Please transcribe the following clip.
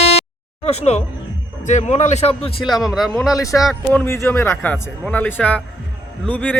প্রশ্ন যে মোনালিসা অব্দি ছিলাম আমরা, মোনালিসা কোন মিউজিয়ামে রাখা আছে? মোনালিসা লুভিরে।